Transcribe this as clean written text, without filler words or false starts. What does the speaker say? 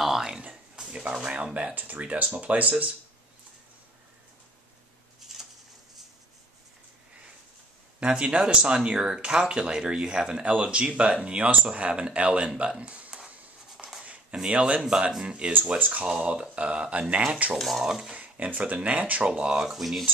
If I round that to three decimal places. Now if you notice on your calculator you have an LOG button, you also have an LN button. And the LN button is what's called a natural log. And for the natural log, we need